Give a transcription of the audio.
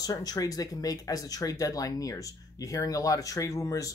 Certain trades they can make as the trade deadline nears. You're hearing a lot of trade rumors.